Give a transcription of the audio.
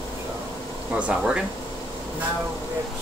So. Well, it's not working? No, it's.